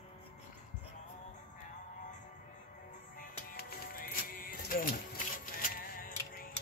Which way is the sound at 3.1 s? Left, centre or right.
Left.